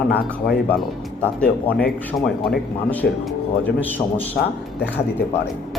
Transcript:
না খাওয়াই ভালো, তাতে অনেক সময় অনেক মানুষের হজমের সমস্যা দেখা দিতে পারে।